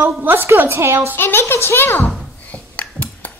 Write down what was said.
Let's go, Tails. And make a channel.